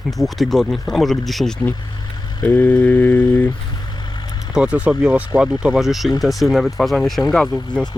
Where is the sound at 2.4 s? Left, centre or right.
Left.